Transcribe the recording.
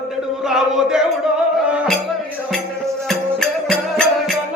రావో దేవుడో.